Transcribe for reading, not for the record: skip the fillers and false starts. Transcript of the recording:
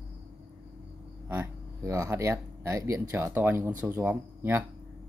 Rồi, GHS. Đấy, điện trở to như con sâu gióm nhá.